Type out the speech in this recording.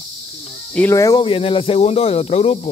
Y luego viene el segundo del otro grupo.